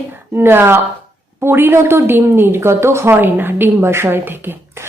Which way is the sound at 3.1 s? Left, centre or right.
Right.